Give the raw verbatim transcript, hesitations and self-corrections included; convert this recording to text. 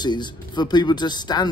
For people to stand.